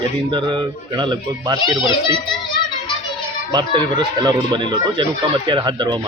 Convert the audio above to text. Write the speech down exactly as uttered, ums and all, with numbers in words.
જેની અંદર ઘણા લગભગ બાર તેર વર્ષથી બાર તેર વર્ષ પહેલાં રોડ બનેલો હતો, જેનું કામ અત્યારે હાથ ધરવામાં.